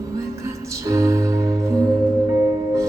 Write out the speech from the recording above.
왜 가짜고.